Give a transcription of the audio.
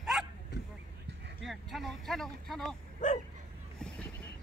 Here, tunnel, tunnel, tunnel.